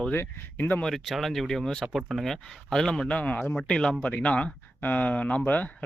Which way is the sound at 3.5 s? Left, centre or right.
Centre.